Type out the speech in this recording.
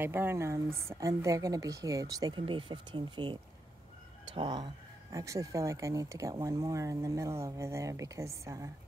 Viburnums, and they're going to be huge. They can be 15 feet tall. I actually feel like I need to get one more in the middle over there because